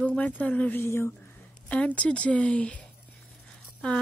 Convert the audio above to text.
Welcome back to another video, and today.